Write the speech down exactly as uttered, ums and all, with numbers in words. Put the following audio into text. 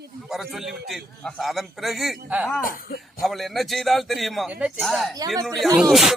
வர சொல்லிவிட்டேன். அதன் பிறகு அவள் என்ன செய்தால் தெரியுமா? என்ன செய்தார்? என்னுடைய.